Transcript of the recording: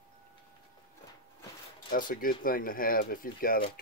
That's a good thing to have if you've got a